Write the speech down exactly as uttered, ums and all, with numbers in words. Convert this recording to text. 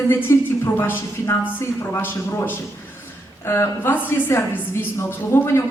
Не тільки про ваші фінанси і про ваші гроші. Е, У вас є сервіс, звісно, обслуговування.